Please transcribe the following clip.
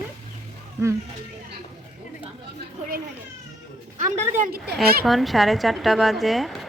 এখন 4:30 বাজে।